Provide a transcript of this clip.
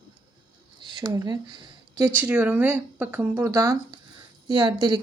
Şöyle geçiriyorum ve bakın buradan diğer delik.